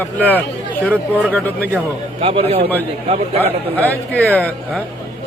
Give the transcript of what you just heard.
आपल्या शरद पवार गटातनं घ्यावं. का बरं घ्यावं त्यांनी? का बरं त्या गटातून घ्यावं? आहेच की, हा?